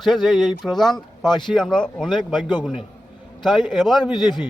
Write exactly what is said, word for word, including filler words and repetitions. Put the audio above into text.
যে এই প্রধান পাইছি আমরা অনেক ভাগ্যগুণে, তাই এবার বিজেপি।